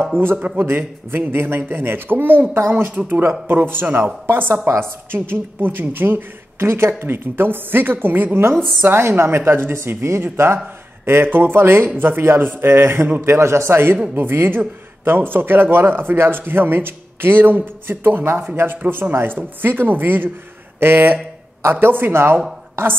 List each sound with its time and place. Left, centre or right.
0.2 s a man's voice: right
9.8 s a man's voice: right